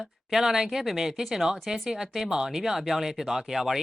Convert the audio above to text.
ပြန်လာနိုင်ခဲ့ပေမဲ့ဖြစ်ချင်တော့ချယ်ဆီအသင်းမှာနည်းပြအပြောင်းလဲဖြစ်သွားခဲ့ရပါတယ်။